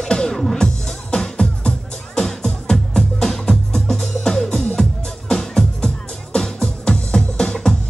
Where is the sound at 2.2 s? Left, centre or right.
Centre.